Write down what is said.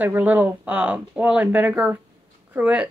They were little oil and vinegar cruets.